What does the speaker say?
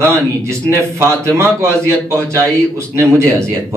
जिसने फातिमा को अजियत पहुंचाई उसने मुझे अजियत।